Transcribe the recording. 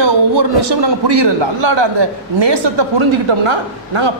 ஒவ்வொரு நிமிஷமும் நாங்கள் புரிகிறதில்ல. அல்லாட அந்த நேசத்தை புரிஞ்சுக்கிட்டோம்னா நாங்கள்